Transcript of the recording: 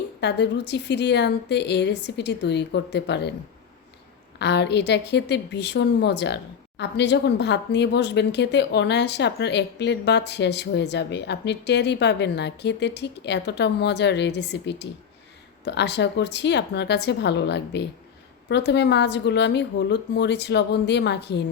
তাদের রুচি ফিরিয়ে আনতে এই রেসিপিটি তৈরি করতে পারেন। আর এটা খেতে ভীষণ মজার। আপনি যখন ভাত নিয়ে বসবেন খেতে, অনায়াসে আপনার এক প্লেট ভাত শেষ হয়ে যাবে, আপনি টেরই পাবেন না। খেতে ঠিক এতটা মজার এই রেসিপিটি। তো আশা করছি আপনার কাছে ভালো লাগবে। প্রথমে মাছগুলো আমি হলুদ, মরিচ, লবণ দিয়ে মাখিয়ে।